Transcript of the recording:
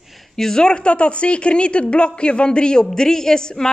Je zorgt dat dat zeker niet het blokje van 3 op 3 is, maar